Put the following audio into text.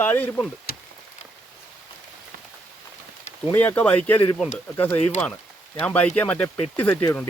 താഴെ ഇരിപ്പുണ്ട്, തുണിയൊക്കെ ബൈക്കേൽ ഇരിപ്പുണ്ട്, ഒക്കെ സേഫാണ്. ഞാൻ ബൈക്കേ മറ്റേ പെട്ടി സെറ്റ് ചെയ്തിട്ടുണ്ട്.